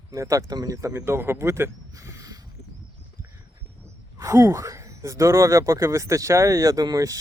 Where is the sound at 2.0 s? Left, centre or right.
Right.